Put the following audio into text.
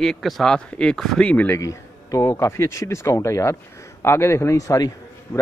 एक के साथ एक फ्री मिलेगी, तो काफ़ी अच्छी डिस्काउंट है यार। आगे देख लें सारी।